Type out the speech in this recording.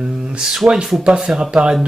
Soit il ne faut pas faire apparaître.